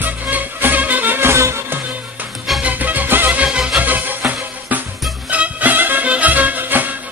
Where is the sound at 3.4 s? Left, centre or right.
Centre.